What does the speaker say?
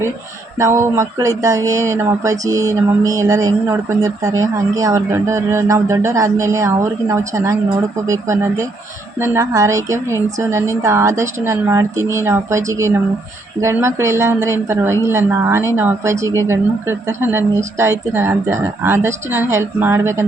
ನಾವು ಮಕ್ಕಳಿದ್ದಾಗೆ ನಮ್ಮ ಅಪ್ಪಾಜಿ, ನಮ್ಮ ಮಮ್ಮಿ ಎಲ್ಲರೂ ಹೆಂಗೆ ನೋಡ್ಕೊಂಡಿರ್ತಾರೆ, ಹಾಗೆ ಅವ್ರು ದೊಡ್ಡವರು, ನಾವು ದೊಡ್ಡವರಾದಮೇಲೆ ಅವ್ರಿಗೆ ನಾವು ಚೆನ್ನಾಗಿ ನೋಡ್ಕೋಬೇಕು ಅನ್ನೋದೇ ನನ್ನ ಹಾರೈಕೆ ಫ್ರೆಂಡ್ಸು. ನನ್ನಿಂದ ಆದಷ್ಟು ನಾನು ಮಾಡ್ತೀನಿ. ನಮ್ಮ ಅಪ್ಪಾಜಿಗೆ ನಮ್ಮ ಗಂಡು ಮಕ್ಕಳಿಲ್ಲ ಅಂದರೆ ಏನು ಪರವಾಗಿಲ್ಲ, ನಾನೇ ನಮ್ಮ ಅಪ್ಪಾಜಿಗೆ ಗಂಡು ಮಕ್ಳ ಥರ ನಾನು ಎಷ್ಟಾಯಿತು ನಾನು ಆದಷ್ಟು ನಾನು ಹೆಲ್ಪ್ ಮಾಡ್ಬೇಕಂತ.